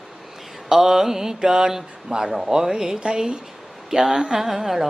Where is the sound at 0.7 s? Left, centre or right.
Centre.